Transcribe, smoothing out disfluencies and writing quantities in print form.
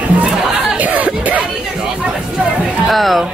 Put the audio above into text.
Oh.